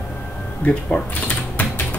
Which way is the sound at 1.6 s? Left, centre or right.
Left.